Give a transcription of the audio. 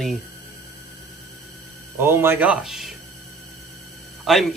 Oh my gosh. I'm